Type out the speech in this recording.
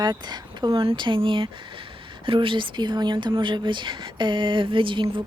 Połączenie róży z piwonią to może być wydźwięk.